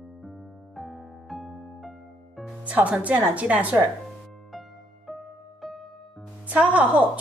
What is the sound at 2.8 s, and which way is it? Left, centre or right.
Speech, right.